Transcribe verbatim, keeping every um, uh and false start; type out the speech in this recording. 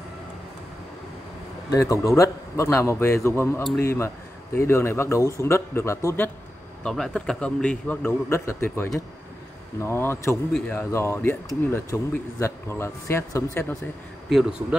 Đây là cổng đấu đất. Bác nào mà về dùng âm âm ly mà cái đường này bác đấu xuống đất được là tốt nhất. Tóm lại tất cả các âm ly bác đấu được đất là tuyệt vời nhất. Nó chống bị dò điện cũng như là chống bị giật hoặc là sét, sấm sét nó sẽ tiêu được xuống đất.